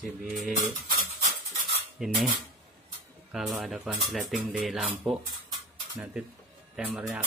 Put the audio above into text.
PCB ini kalau ada konsleting di lampu, nanti timernya.